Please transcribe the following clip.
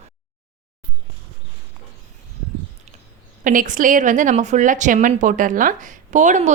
இப்போ next layer வந்து நம்ம ஃபுல்லாக செம்மண் போட்டுடலாம். போடும்போது.